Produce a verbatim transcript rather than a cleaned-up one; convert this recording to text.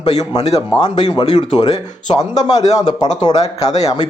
அன்பையும் மனித மாண்பையும் வலியுறுத்துவார். ஸோ அந்த மாதிரி தான் அந்த படத்தோட கதை அமைப்பு.